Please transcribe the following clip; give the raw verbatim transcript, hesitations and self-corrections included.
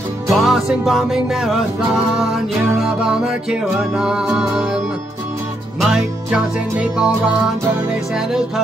Bossing, bombing, marathon, Unabomber, QAnon. Mike Johnson, Meatball Ron, Bernie Sanders.